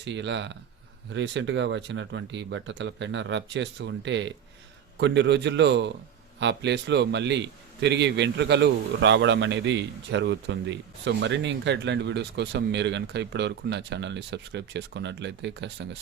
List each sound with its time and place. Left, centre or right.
0.0 s a man's voice: right